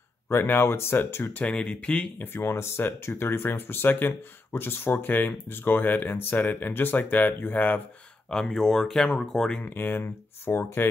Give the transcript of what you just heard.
Right now it's set to 1080p. If you want to set to 30 frames per second, which is 4K, just go ahead and set it. And just like that, you have your camera recording in 4K.